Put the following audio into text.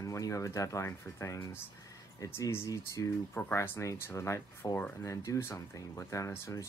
And when you have a deadline for things, it's easy to procrastinate to the night before and then do something, but then as soon as